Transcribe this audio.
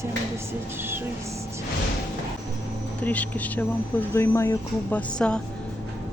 76. Трішки ще вам поздоймаю ковбаса.